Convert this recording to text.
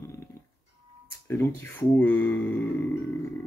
Et donc il faut.